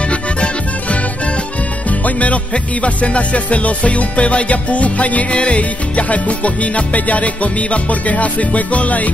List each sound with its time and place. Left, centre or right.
0.1 s music: left